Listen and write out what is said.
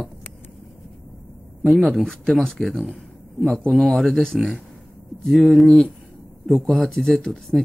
今でも振ってますけれども、このあれですね、1268Z ですね。